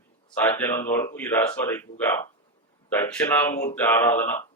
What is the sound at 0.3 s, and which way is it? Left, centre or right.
Speech, centre.